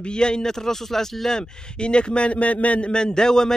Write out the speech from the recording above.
Inna-t Rrasul صلى الله عليه وسلم, inna-k: من داوم.